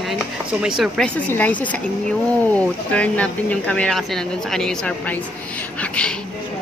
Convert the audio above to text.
So may surprise na si Liza sa inyo. Turn natin yung camera kasi nandun sa kanya yung surprise. Okay.